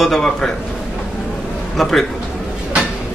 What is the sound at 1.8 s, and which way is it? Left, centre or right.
Speech, centre.